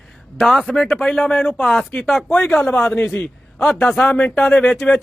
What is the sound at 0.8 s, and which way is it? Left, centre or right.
A man's voice, centre.